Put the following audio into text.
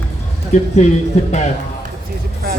14-18 14-18.